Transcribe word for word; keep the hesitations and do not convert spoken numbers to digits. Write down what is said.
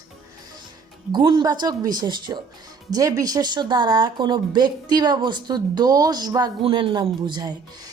গুণবাচক বিশেষ্য, যে বিশেষ্য দ্বারা কোনো ব্যক্তি বা বস্তুর দোষ বা গুণের নাম বোঝায়।